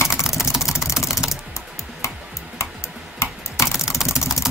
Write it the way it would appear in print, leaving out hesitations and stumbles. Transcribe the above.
(no speech)